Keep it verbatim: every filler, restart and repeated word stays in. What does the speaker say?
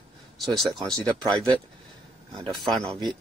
So it's like considered private, uh, the front of it.